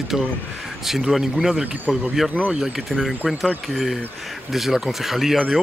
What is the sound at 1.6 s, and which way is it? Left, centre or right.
Speech, right.